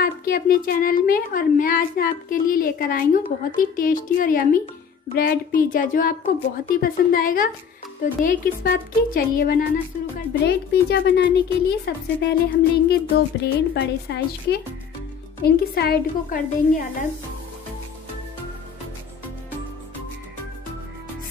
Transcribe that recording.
आपके अपने चैनल में। और मैं आज आपके लिए लेकर आई हूँ बहुत ही टेस्टी और yummy bread pizza जो आपको बहुत ही पसंद आएगा। तो देर किस बात की, चलिए बनाना शुरू कर। ब्रेड पिज़्ज़ा बनाने के लिए सबसे पहले हम लेंगे दो ब्रेड बड़े साइज के, इनकी साइड को कर देंगे अलग।